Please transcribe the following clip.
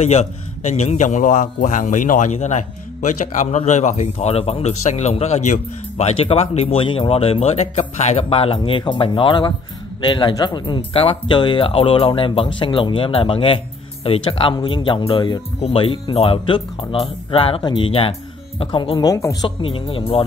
Bây giờ nên những dòng loa của hàng Mỹ nòi như thế này với chất âm nó rơi vào huyền thoại rồi vẫn được săn lùng rất là nhiều. Vậy chứ các bác đi mua những dòng loa đời mới đắt gấp 2 gấp 3 là nghe không bằng nó đó các bác. Nên là rất các bác chơi audio lâu nem vẫn săn lùng như em này mà nghe. Tại vì chất âm của những dòng đời của Mỹ nòi trước họ nó ra rất là nhẹ nhàng, nó không có ngốn công suất như những cái dòng loa.